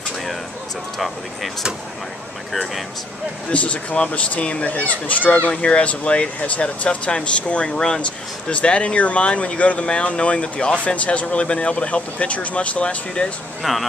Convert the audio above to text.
Definitely was at the top of the game, so my career games. This is a Columbus team that has been struggling here as of late, has had a tough time scoring runs. Does that in your mind when you go to the mound, knowing that the offense hasn't really been able to help the pitchers much the last few days? No, not.